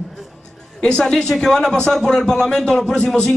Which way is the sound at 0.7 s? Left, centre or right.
Centre.